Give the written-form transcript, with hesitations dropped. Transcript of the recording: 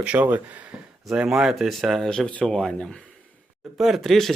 Якщо ви займаєтеся живцюванням. Тепер трішечки.